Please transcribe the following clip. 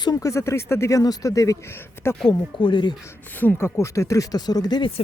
Сумки за 399. В такому кольорі сумка коштує 349. Це